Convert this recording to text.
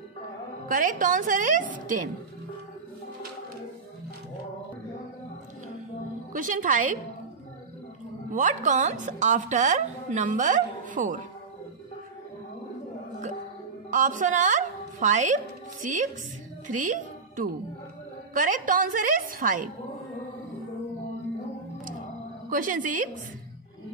Correct answer is 10. Question 5. What comes after number 4? Option are 5, 6, 3, 2. Correct answer is 5. Question 6.